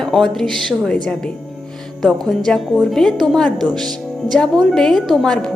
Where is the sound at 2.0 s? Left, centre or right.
Centre.